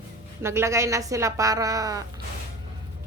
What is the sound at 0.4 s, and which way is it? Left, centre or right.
A woman's voice, centre.